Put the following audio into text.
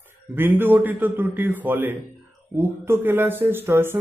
বিন্দু ঘটিত ত্রুটির ফলে উক্ত কেলাসের।